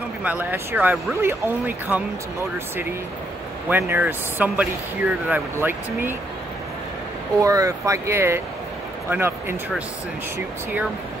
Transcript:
Gonna be my last year. I really only come to MotorCity when there is somebody here that I would like to meet, or if I get enough interests and shoots here.